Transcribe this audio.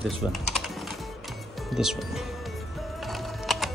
This one. This one.